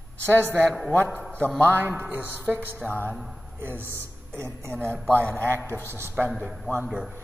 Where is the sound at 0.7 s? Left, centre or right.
Centre.